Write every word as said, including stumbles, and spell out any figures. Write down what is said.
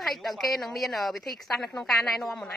ហើយគេនឹងមានវិធីសាស្ត្រនៅក្នុងការណែនាំ។